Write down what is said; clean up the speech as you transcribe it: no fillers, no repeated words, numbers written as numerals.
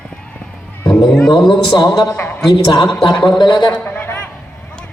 1โดนลุม2ครับ23ตัดบอลไปแล้วครับ